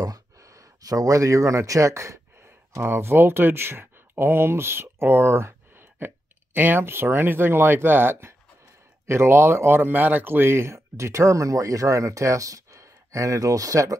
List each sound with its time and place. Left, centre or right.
0.8 s speech: right
2.8 s speech: right